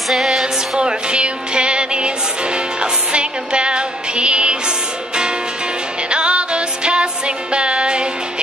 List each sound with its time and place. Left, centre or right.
0.1 s music: centre
0.7 s music: right